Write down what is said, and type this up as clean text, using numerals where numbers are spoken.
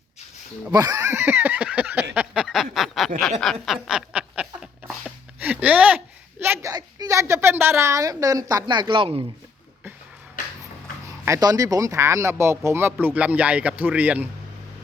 เอ๊ะอยากจะเป็นดารานะเดินตัดหน้ากล้อง ไอตอนที่ผมถามนะบอกผมว่าปลูกลำไยกับทุเรียน